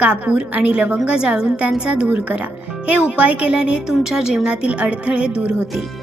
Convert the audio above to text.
कापूर आणि लवंग जाळून त्यांचा धूर करा. हे उपाय केल्याने तुमच्या जीवनातील अडथळे दूर होतील.